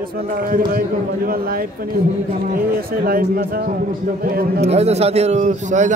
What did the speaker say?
यसभन्दा अगाडि भएको भलिबल लाइभ पनि यसै लाइभमा छ। है त साथीहरू, 100।